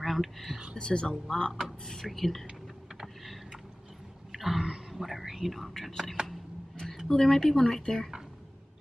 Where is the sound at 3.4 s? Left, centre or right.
Centre.